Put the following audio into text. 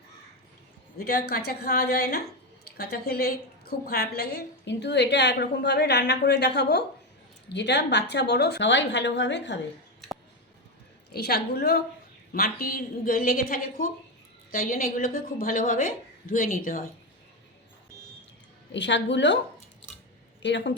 এটা কাঁচা খাওয়া যায় না, কাঁচা খেলে খুব খারাপ লাগে, কিন্তু এটা একরকমভাবে রান্না করে দেখাবো যেটা বাচ্চা বড় সবাই ভালোভাবে খাবে। এই শাকগুলো মাটি লেগে থাকে খুব, তাই জন্য এগুলোকে খুব ভালোভাবে ধুয়ে নিতে হয়। এই শাকগুলো এরকম।